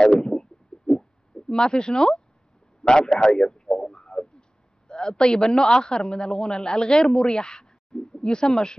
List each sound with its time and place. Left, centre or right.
0.0 s bird: centre
1.5 s a man's voice: centre